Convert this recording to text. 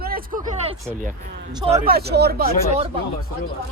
Kokoreç, kokoreç. Çölyak. Çorba, çorba, çorba.